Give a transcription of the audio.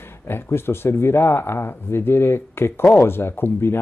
Questo servirà a vedere che cosa combinare.